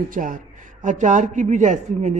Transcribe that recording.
अचार की भी रेसिपी मैंने।